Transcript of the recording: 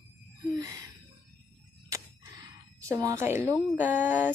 So mga kailongga,